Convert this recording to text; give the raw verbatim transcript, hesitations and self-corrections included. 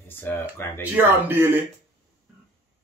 It's uh, Grand G R M Daily.